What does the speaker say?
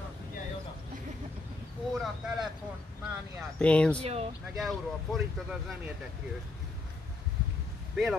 Figyelj oda! Óra, telefon, mániák. Pénz. Jó. Meg euró, a forintod az nem érdekli őt. Béla.